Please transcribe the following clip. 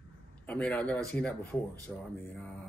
I mean, I've never seen that before. So, I mean,